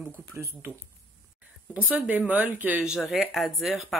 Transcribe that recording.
Beaucoup plus d'eau. Mon seul bémol que j'aurais à dire par